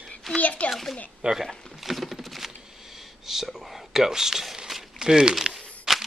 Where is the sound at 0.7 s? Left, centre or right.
Centre.